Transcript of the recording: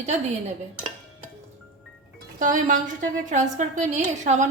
এটা দিয়ে নেবে। তো আমি মাংসটাকে ট্রান্সফার করে নিয়ে সামান্য।